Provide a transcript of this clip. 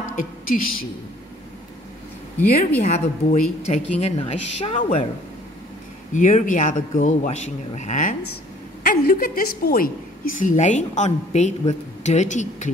A tissue. Here we have a boy taking a nice shower. Here we have a girl washing her hands. And look at this boy. He's laying on bed with dirty clothes.